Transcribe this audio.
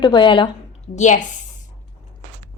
പോയാലോ? യെസ്.